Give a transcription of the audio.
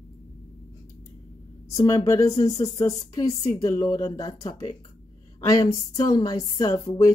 So my brothers and sisters, please seek the Lord on that topic. I am still myself waiting.